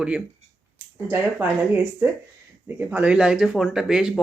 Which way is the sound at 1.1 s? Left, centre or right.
Right.